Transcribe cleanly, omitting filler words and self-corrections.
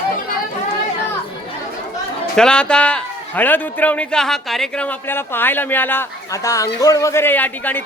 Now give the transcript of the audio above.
चला, आता हळद उतरवणीचा हा कार्यक्रम आपल्याला पाहायला मिळाला. आता आंघोळ वगैरे या ठिकाणी.